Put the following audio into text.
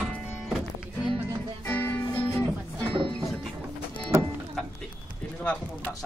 Maganda yung kanta. Sa tipo ng kante. Hindi nga pumunta sa